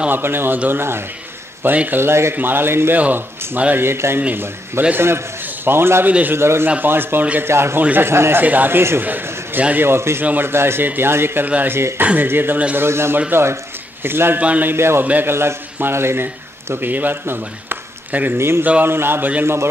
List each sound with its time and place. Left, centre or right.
0.1 s speech: right
6.0 s speech: right
6.3 s speech: right
7.8 s a man's voice: right
9.8 s speech: right
11.4 s speech: right
14.4 s speech: right
15.3 s a man's voice: right